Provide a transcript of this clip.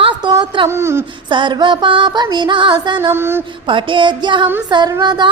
స్తోత్రం సర్వపాప వినాశనం పఠేద్యహం సర్వదా.